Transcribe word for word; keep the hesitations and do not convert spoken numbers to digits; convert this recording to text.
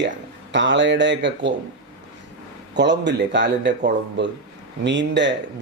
കാളയുടെയൊക്കെ കൊ- കുളമ്പില്ലേ, കാലിന്റെ കുളമ്പ്, മീനിന്റെ.